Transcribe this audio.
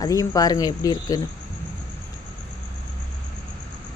அதையும் பாருங்கள் எப்படி இருக்குன்னு.